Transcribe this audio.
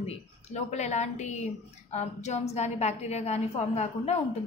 లోపల ఎలాంటి జర్మ్స్ కానీ బ్యాక్టీరియా కానీ ఫామ్ కాకుండా ఉంటుంది.